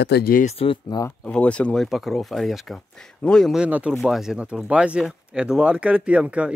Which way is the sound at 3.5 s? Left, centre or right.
Centre.